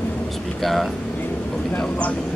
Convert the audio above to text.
Muspika, Pemerintah Melayu.